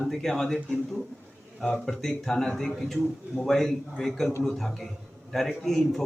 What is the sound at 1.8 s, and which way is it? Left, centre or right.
A man's voice, centre.